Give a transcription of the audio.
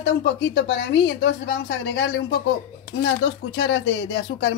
Un poquito para mí, entonces vamos a agregarle un poco, unas 2 cucharas de azúcar.